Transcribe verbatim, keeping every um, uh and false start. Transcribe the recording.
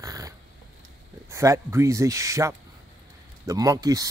Fat, greasy shop. The monkey.